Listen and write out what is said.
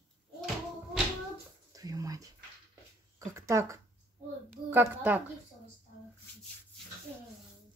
Твою мать. Как так? Как так?